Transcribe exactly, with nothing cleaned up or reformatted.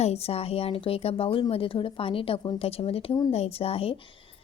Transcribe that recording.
घ्यायचा आहे आणि तो एका बाऊलमध्ये थोडं पाणी टाकून त्याच्यामध्ये ठेवून द्यायचं आहे.